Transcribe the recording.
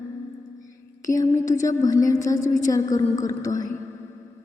की आम्ही तुझ्या भल्याचाच विचार करून करतो आहे.